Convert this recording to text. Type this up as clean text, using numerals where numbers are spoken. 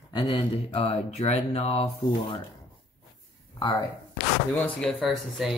And then Drednaw full art. Alright, who wants to go first and say